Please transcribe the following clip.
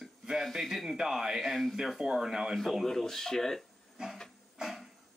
That they didn't die and therefore are now invulnerable. Little shit.